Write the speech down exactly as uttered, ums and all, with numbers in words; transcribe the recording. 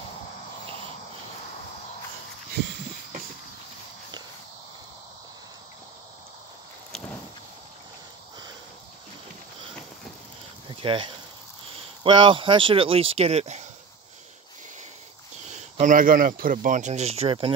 Okay. Well, that should at least get it. I'm not gonna put a bunch, I'm just dripping it.